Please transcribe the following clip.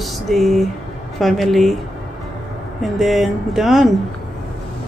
The family, and then done.